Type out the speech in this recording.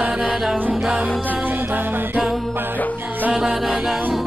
Dum dum dum dum dum. Ba-da-da-dum.